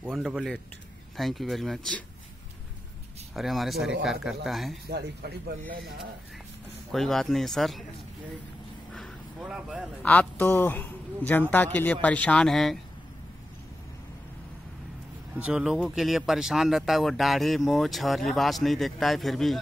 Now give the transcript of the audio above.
188। Thank you very much. और हमारे सारे कार्यकर्ता हैं। कोई बात नहीं सर, आप तो जनता के लिए परेशान हैं। जो लोगों के लिए परेशान रहता है वो दाढ़ी, मोछ और लिबास नहीं देखता है, फिर भी।